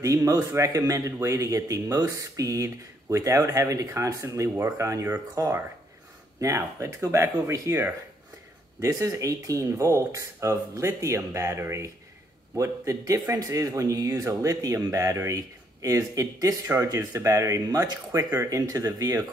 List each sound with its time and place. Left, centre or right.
0.0 s a man's voice: right
4.6 s speech: right
5.3 s speech: right
8.8 s a man's voice: right
16.6 s a man's voice: right
18.1 s a man's voice: right